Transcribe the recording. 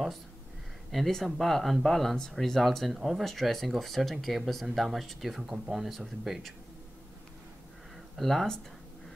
And this unbalance results in overstressing of certain cables and damage to different components of the bridge. Last,